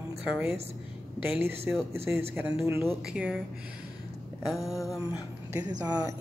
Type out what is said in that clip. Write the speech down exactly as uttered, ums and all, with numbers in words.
Caress Daily Silk. It says it's got a new look here. Um, this is all.